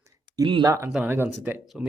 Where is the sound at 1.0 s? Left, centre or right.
Right.